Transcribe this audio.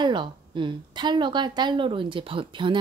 달러가 달러로 이제 변한.